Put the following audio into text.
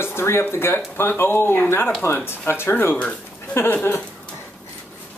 Three up the gut, punt. Oh, not a punt, a turnover.